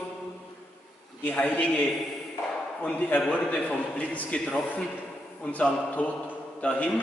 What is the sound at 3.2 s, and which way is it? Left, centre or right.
A man's voice, left.